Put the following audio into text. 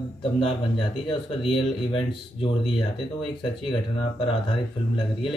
दमदार बन जाती है जब उस पर रियल इवेंट्स जोड़ दिए जाते हैं, तो वो एक सच्ची घटना पर आधारित फिल्म लग रही है।